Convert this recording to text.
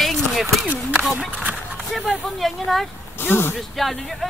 Lenge før julen kommer. Se bare på den gjengen her. Julestjerner i.